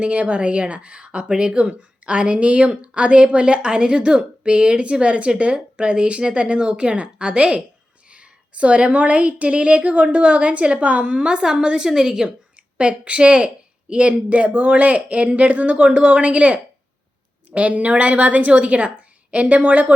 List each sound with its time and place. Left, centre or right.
0.0 s a woman's voice: right; by 12.3 s centre
12.7 s a woman's voice: right